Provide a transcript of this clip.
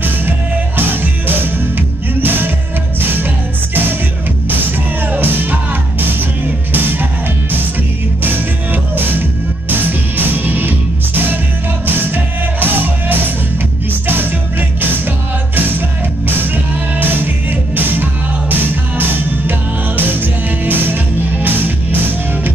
Lay on you, you let it hurt you and scare you. Still I drink and sleep with you. Standing up to stay away. You start to blink, you start to sway, blanking out another day.